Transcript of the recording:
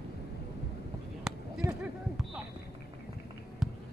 Tienes tres.